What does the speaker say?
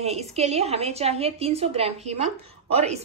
इसके लिए हमें चाहिए 300 ग्राम कीमा और इस।